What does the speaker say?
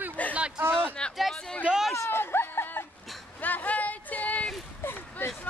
We would like to go on that one. Guys! They're hurting.